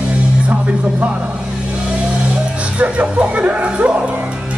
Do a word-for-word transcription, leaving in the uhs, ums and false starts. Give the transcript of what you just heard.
Tommy Zapata. Stick your fucking hands up!